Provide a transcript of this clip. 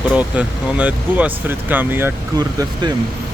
Protę. No nawet buła z frytkami, jak kurde w tym.